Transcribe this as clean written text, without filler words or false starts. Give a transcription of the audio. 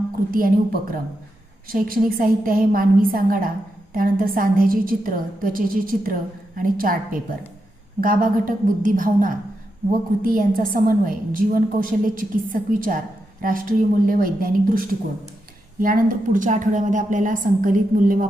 कृती आणि उपक्रम. शैक्षणिक साहित्य आहे मानवी सांगाडा, त्यानंतर सांध्याचे चित्र, त्वचेचे चित्र आणि चार्ट पेपर. गाभा घटक बुद्धिभावना व कृती यांचा समन्वय, जीवन कौशल्य, चिकित्सक विचार, राष्ट्रीय मूल्य, वैज्ञानिक दृष्टिकोन. यानंतर पुढच्या आठवड्यामध्ये आपल्याला संकलित मूल्यमापन.